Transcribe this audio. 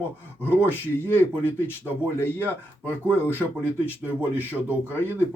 Гроші є і політична воля є. Бракує лише політичної волі щодо України.